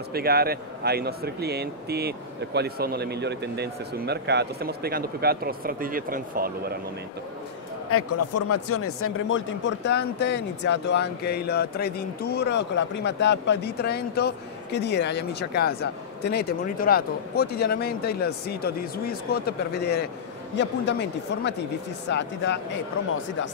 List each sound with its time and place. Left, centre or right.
0.1 s speech: right
7.9 s speech: left